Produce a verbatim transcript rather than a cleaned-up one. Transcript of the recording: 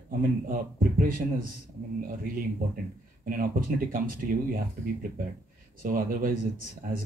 I mean, uh, preparation is, I mean, uh, really important. When an opportunity comes to you, you have to be prepared. So otherwise, it's as.